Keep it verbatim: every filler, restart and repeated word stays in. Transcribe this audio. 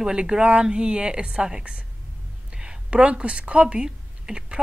والجرام هي ال suffix. Bronchoscopy.